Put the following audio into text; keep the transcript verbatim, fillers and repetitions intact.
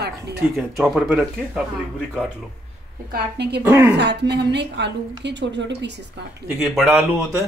काट लिया। ठीक है, चॉपर पे रख के आप बारीक बारीक काट लो। फिर काटने के बाद साथ में हमने एक आलू के छोटे छोटे पीसेस काट लिए। देखिए बड़ा आलू होता है।